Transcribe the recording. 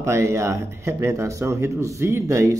É a representação reduzida e